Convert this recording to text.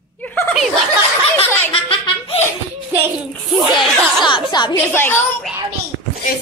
He's like, Thanks. He's like, stop, stop. He was like, Oh, brownie.